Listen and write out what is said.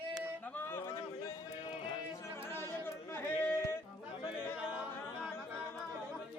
నమో.